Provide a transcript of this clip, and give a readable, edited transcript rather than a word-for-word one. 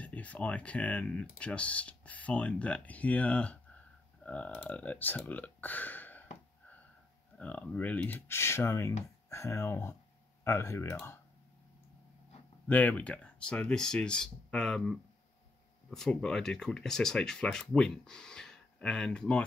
If I can just find that here, let's have a look. I'm really showing how, oh, here we are. There we go. So this is the fork that I did called SSHFlash Win, and my